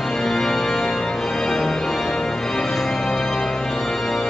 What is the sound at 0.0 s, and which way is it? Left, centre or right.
Organ, centre.